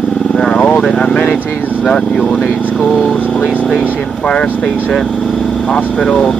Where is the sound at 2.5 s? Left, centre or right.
Left.